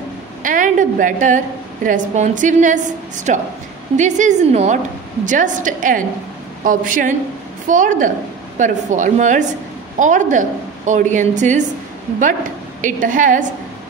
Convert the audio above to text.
And better responsiveness. Stop. This is not just an option for the performers or the audiences, but it has